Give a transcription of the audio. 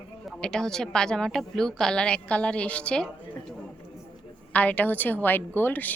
এটা হচ্ছে পাজামাটা, blue colour, এক কালার এসছে। আর এটা হচ্ছে হোয়াইট গোল্ড।